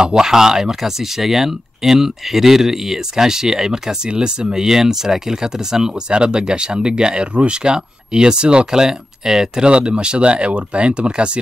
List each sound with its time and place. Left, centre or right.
0.0 s speech: centre